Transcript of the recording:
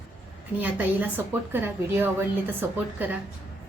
आणि या ताईला सपोर्ट करा. व्हिडिओ आवडले तर सपोर्ट करा.